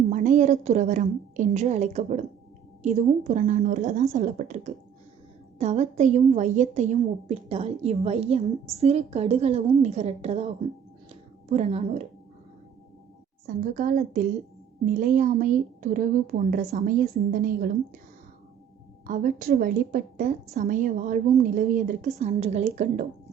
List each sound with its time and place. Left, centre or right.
0.1 s a woman's voice: right
11.1 s a sound: right
13.6 s a woman's voice: right
19.0 s a woman's voice: right